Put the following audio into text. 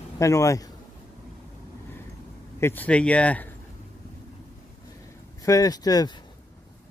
Anyway, it's the 1st of